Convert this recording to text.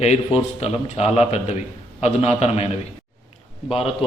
Air force దళం చాలా పెద్దవి, అధునాతనమైనవి. భారత్.